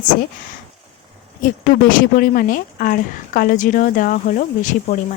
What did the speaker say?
একটু বেশি পরিমাণে, আর কালো জিরাও দেওয়া হলো বেশি পরিমাণে।